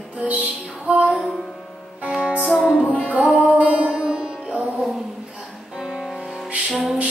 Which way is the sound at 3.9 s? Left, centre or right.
Right.